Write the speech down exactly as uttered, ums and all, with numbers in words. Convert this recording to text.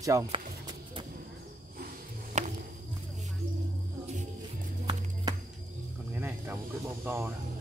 Trồng. Còn cái này cả một cái bông to này.